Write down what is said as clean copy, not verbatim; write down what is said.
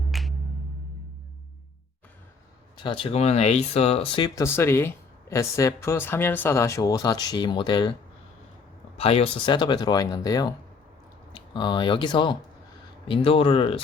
자, 지금은 에이서 스위프트 3 SF314-54G 모델 바이오스 setup에 들어와 있는데요. 여기서 윈도우를